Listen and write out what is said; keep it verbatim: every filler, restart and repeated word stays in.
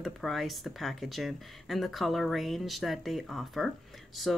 The price, the packaging, and the color range that they offer. So.